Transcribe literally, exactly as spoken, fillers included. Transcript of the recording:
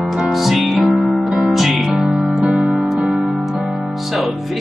C, G. So this